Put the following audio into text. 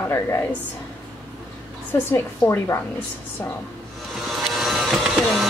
Guys. I'm supposed to make 40 brownies, so.